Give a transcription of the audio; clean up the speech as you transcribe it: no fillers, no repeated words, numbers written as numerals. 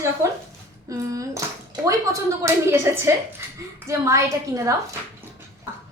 যখন ওই পছন্দ করে নিয়ে এসেছে যে মা এটা কিনে দাও।